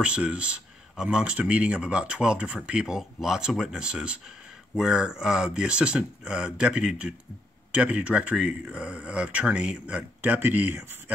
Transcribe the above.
Sources amongst a meeting of about 12 different people, lots of witnesses, where the assistant deputy directory attorney, deputy